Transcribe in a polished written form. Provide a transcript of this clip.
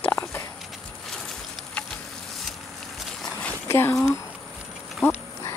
Stalk. There we go. Oh.